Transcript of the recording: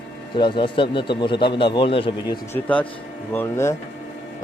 Teraz następne to może damy na wolne, żeby nie zgrzytać. Wolne.